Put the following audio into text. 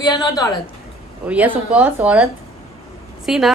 We are not औरत। Yes, of course, औरत। See ना।